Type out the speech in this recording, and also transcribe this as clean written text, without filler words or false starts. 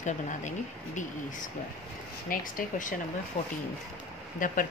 बना देंगे DE square. Next है question number 14। The.